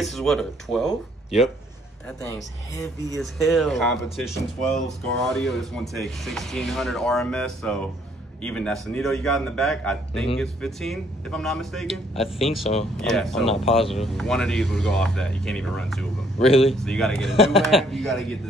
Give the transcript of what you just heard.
This is what, a 12? Yep. That thing's heavy as hell. Competition 12, Skar Audio. This one takes 1600 RMS, so even that Sonido you got in the back, I think it's 15, if I'm not mistaken. I think so. Yeah, I'm not positive. One of these would go off that. You can't even run two of them. Really? So you got to get a new amp, you got to get the